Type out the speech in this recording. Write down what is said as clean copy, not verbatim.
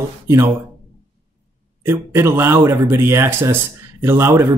You know, it allowed everybody access. It allowed everybody.